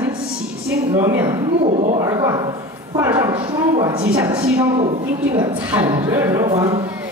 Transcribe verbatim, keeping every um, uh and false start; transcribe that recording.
洗心革面，沐头而冠，换上双管齐下的西装后，英俊的惨绝人寰。